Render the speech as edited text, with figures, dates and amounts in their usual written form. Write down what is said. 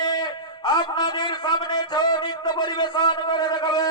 আপনাদের সামনে ছৌ নৃত্য পরিবেশন করে দেখাবে।